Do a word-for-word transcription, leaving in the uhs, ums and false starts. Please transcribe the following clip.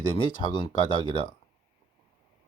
믿음이 작은 까닭이라.